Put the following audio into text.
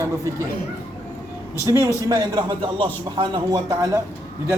Berfikir. Muslimin muslimat yang dirahmati Allah Subhanahu wa taala, di